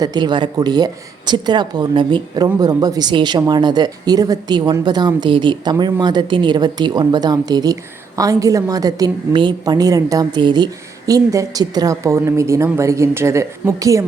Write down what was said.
வரக்கூடிய சித்ரா பௌர்ணமி ரொம்ப ரொம்ப விசேஷமானது. 29ஆம் தேதி, தமிழ் மாதத்தின் 29ஆம் தேதி, ஆங்கில மாதத்தின் மே 12ஆம் தேதி இந்த சித்ரா பௌர்ணமி தினம் வருகின்றது. முக்கிய.